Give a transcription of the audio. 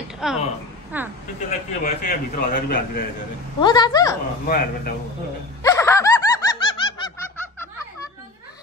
त्यसलाई के भएछ, यहाँभित्र 1000 रुपियाँ हालिदिरहेको छ अरे। हो दाजु? नयाँ हेलमेट ल्याउनु।